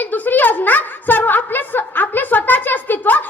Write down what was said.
दुसरी योजना सर्व आपले स्वतःचे अस्तित्व.